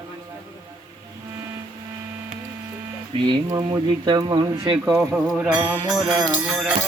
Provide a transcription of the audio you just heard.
প্রেম মুদিত মনসে কহ রাম রাম রাম।